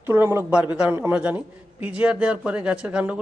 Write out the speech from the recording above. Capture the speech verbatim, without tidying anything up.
তুলনামূলক বাড়বে, কারণ আমরা জানি পিজিআর দেওয়ার পরে গাছের কাণ্ডগুলো।